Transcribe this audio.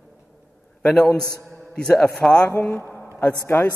Wenn er uns diese Erfahrung als Geist